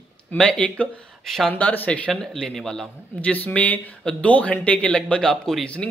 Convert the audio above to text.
मैं एक शानदार सेशन लेने वाला हूं जिसमें 2 घंटे के लगभग आपको रीजनिंग।